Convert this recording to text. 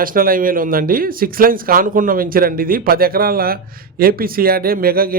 National హైవేలో ఉందండి. 6 lines కానుకున్న venture అండి ఇది. 10 ఎకరాల APCRDA mega.